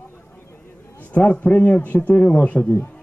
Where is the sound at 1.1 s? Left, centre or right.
Centre.